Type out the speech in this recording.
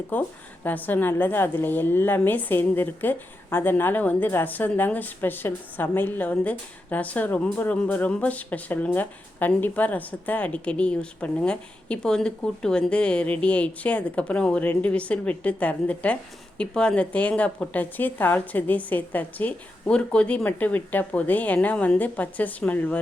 ரசம் நல்லது, அதில் எல்லாமே சேர்ந்துருக்கு. அதனால் வந்து ரசம் தாங்க ஸ்பெஷல். சமையலில் வந்து ரசம் ரொம்ப ரொம்ப ரொம்ப ஸ்பெஷலுங்க. கண்டிப்பாக ரசத்தை அடிக்கடி யூஸ் பண்ணுங்கள். இப்போ வந்து கூட்டு வந்து ரெடி ஆயிடுச்சு. அதுக்கப்புறம் ஒரு 2 விசில் விட்டு திறந்துட்டேன். இப்போ அந்த தேங்காய் போட்டாச்சு, தாளிச்சதையும் சேர்த்தாச்சு. ஒரு கொதி மட்டும் விட்டால் போதும். ஏன்னா வந்து பச்சை ஸ்மெல்.